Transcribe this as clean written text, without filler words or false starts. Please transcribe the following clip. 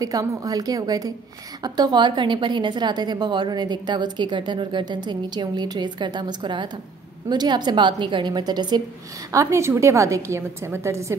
कम हल्के हो गए थे, अब तो गौर करने पर ही नजर आते थे। बगौर उन्हें देखता वो उसकी गर्दन और गर्दन से नीचे उंगली ट्रेस करता मुस्कुराया था। मुझे आपसे बात नहीं करनी मुर्तसिब, आपने झूठे वादे किए मुझसे। मुर्तसिब।